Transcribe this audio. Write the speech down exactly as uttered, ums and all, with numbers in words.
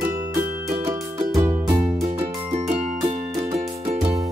(no speech)